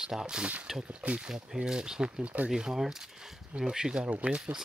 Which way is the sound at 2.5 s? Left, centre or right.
Centre.